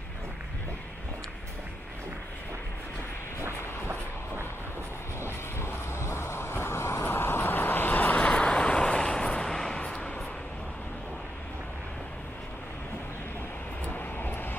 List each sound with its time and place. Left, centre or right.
5.6 s vehicle: left
13.8 s vehicle: left